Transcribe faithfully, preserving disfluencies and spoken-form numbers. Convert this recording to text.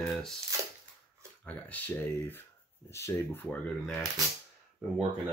This. I got to shave. Shave before I go to Nashville. Been working.